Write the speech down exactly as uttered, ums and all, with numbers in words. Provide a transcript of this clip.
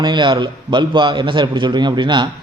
யாரும் இல்லை. பல்பா என்ன சார் இப்படி சொல்கிறீங்க அப்படின்னா.